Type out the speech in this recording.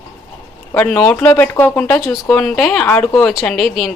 వాడు నోట్లో పెట్టుకోకుండా చూసుకుంటే ఆడుకోవచ్చండి.